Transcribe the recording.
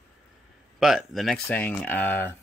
But the next thing